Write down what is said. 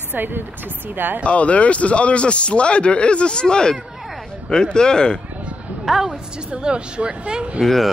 Excited to see that. Oh, there's this. Oh, there's a sled. There is a sled. Where? Right there. Oh, it's just a little short thing? Yeah.